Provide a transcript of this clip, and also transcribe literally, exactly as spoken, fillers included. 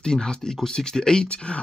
Has to equal sixty-eight.